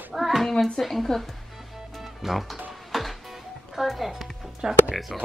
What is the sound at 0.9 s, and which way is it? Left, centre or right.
Speech, centre.